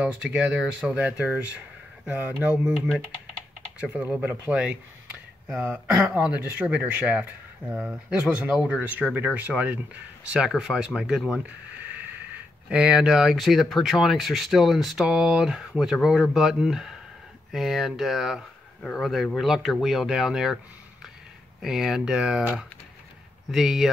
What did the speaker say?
Together so that there's no movement except for a little bit of play on the distributor shaft. This was an older distributor, so I didn't sacrifice my good one. And you can see the Pertronics are still installed with the rotor button and or the reluctor wheel down there, and the